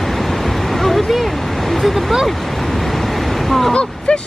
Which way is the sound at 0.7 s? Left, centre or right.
Centre.